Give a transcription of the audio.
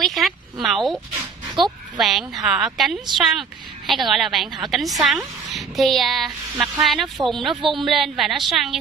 Quý khách mẫu cúc vạn thọ cánh xoăn, hay còn gọi là vạn thọ cánh xoắn. Thì mặt hoa nó phùng, nó vung lên và nó xoăn như.